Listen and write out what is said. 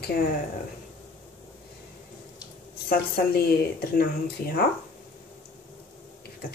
الصلصه اللي درناهم فيها. كيف.